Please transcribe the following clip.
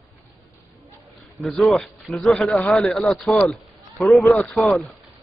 نزوح الأهالي، الأطفال، هروب الأطفال.